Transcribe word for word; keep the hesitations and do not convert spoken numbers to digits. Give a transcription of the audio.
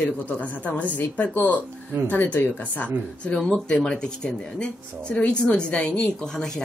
ることがさ、多分私たちいっぱいこう、うん種というかさ、うんそれを持って生まれてきてんだよね。そう。それをいつの時代にこう花開